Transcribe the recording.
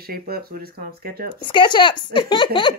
Shape ups, we'll just call them sketch ups. Sketch ups.